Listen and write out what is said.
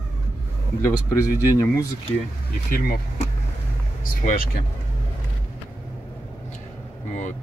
Для воспроизведения музыки и фильмов с флешки. Вот.